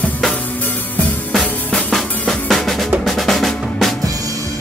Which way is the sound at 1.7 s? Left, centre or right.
Centre.